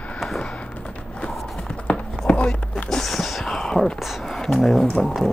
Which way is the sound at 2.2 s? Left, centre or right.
Left.